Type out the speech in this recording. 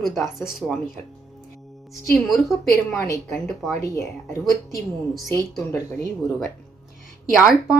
குருதாச சுவாமிகள் ஸ்ரீ முருகப்பெருமானை கண்டு பாடிய 63 சேய்த்தொண்டர்களில் ஒருவர். யாழ்ப்பாண.